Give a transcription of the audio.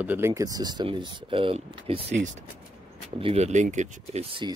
The linkage system is seized. I believe the linkage is seized.